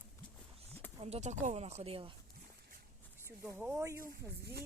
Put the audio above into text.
Он до такого вона ходила. Всю догою, звідти.